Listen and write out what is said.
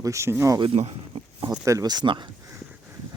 Вище нього видно готель "Весна".